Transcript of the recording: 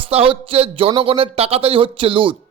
রাস্তা হচ্ছে জনগণের টাকাতেই হচ্ছে লুট।